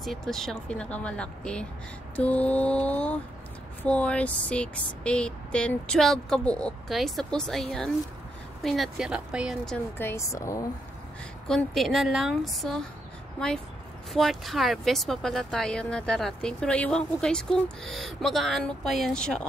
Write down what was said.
Ito siyang pinakamalaki. 2, 4, 6, 8, 10, 12 kabuok, guys. Tapos ayan, may natira pa yan dyan, guys. Oh. Kunti na lang. So, may fourth harvest pa pala tayo na darating. Pero iwan ko, guys, kung mag-aano pa yan siya.